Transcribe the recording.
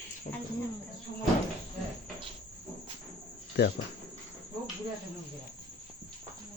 দে আপা।